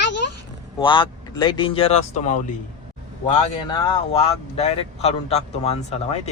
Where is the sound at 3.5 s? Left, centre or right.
Centre.